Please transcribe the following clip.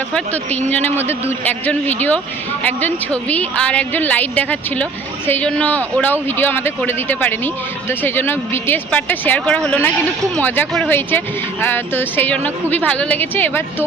তো তিনজনের মধ্যে একজন ভিডিও, একজন ছবি আর একজন লাইট দেখাচ্ছিল, সেই জন্য ওরাও ভিডিও আমাদের করে দিতে পারেনি। তো সেই জন্য বিটিএস পার্টটা শেয়ার করা হলো না, কিন্তু খুব মজা করে হয়েছে। তো সেই জন্য খুবই ভালো লেগেছে। এবার তো।